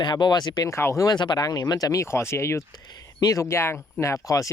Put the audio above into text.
นะครับบ่ว่าสิเป็นข้าวหรือมันสำปะหลังนี่มันจะมีข้อเสียอยู่ มีทุกอย่างนะครับข้อเสีย